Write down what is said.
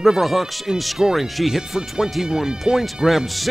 Riverhawks in scoring. She hit for 21 points, grabbed